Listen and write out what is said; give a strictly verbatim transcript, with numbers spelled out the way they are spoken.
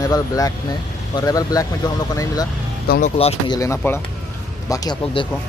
Rebel black में, और rebel black में जो हम लोग को नहीं मिला तो हम लोग को लास्ट में ये लेना पड़ा। बाकी आप लोग देखो।